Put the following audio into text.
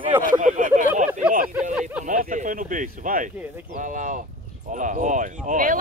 Vai, vai, vai, vai, mostra, mostra. Mostra que foi no beiço, vai. Olha lá, ó. Olha lá, olha, olha.